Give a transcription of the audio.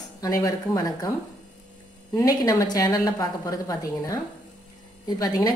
அனைவருக்கும் வணக்கம். இன்னைக்கு நம்ம சேனலில் பார்க்க போகிறது பார்த்தீங்கன்னா, இது பார்த்தீங்கன்னா.